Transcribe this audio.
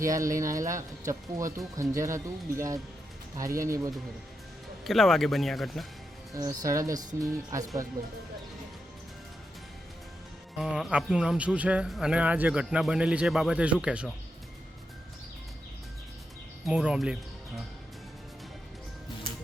હથિયાર લઈને આવેલા, ચપ્પુ હતું, ખંજર હતું, બીજા ધારિયાને એ બધું હતું. કેટલા વાગે બની આ ઘટના? 10:30ની આસપાસ બધું. આપનું નામ શું છે અને આ જે ઘટના બનેલી છે એ બાબતે શું કહેશો? હું રોમલી. હા.